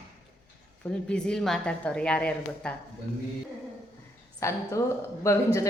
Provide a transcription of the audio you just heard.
Full busily ಮಾತಾಡ್ತವ್ರೆ. ಯಾರ್ಯಾರು ಗೊತ್ತಾ? ಸಂತು ಭವಿನ್ ಜೊತೆ.